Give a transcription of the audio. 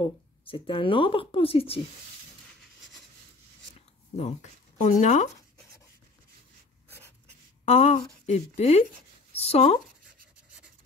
C'est un nombre positif. Donc, on a A et B sont